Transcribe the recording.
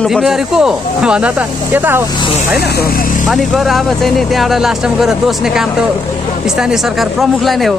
जिम्मेवारी को हो भन्दा त यता हो होइन। अनि गएर अब चाहिँ नि त्यहाँबाट लास्टमा गएर दोस्ने काम त स्थानीय सरकार प्रमुखलाई नै हो।